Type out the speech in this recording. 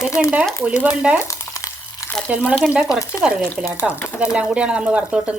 കടുകുണ്ട്, ഉലുവുണ്ട്, വറ്റൽമുളകുണ്ട്, കുറച്ച് കറിവേപ്പില കേട്ടോ. അതെല്ലാം കൂടിയാണ് നമ്മൾ വറുത്ത്.